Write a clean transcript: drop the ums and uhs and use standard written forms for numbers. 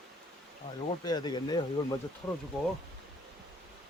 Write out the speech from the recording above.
아, 요걸 빼야 되겠네요. 이걸 먼저 털어주고.